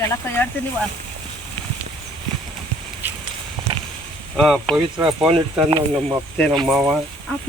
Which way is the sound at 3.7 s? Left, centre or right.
Centre.